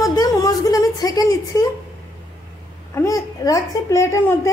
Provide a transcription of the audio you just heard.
মধ্যে মোমোসগুলো আমি ছেঁকে নিচ্ছি। আমি রাখছি প্লেটের মধ্যে।